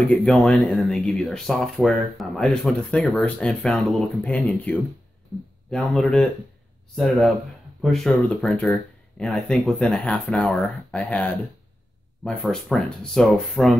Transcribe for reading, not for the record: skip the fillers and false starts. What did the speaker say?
Get going, and then they give you their software. I just went to Thingiverse and found a little companion cube, downloaded it, set it up, pushed it over to the printer, and I think within a half an hour I had my first print. So from